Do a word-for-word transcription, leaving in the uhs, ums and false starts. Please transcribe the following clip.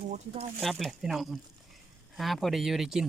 กลับเลยพี่น้อง หาพอได้อยู่ได้กิน.